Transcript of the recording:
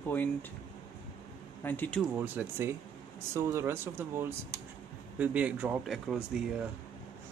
0.92 volts, let's say. So the rest of the volts will be dropped across the